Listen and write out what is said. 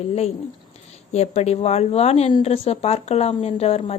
எப்படி வாழ்வான் என்று பார்க்கலாம் என்றவர்.